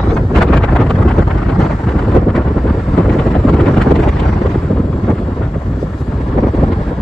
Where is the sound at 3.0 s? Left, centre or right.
Centre.